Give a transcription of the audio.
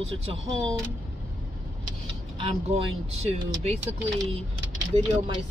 Closer to home. I'm going to basically video my.